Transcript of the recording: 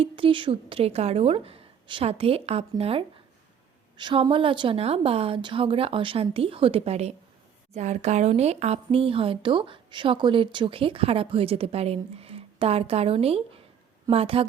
পিতৃসূত্রে কারোর সাথে আপনার সমালোচনা বা ঝগড়া অশান্তি হতে পারে, যার কারণে আপনি হয়তো সকলের চোখে খারাপ হয়ে যেতে পারেন। তার কারণেই মাথা।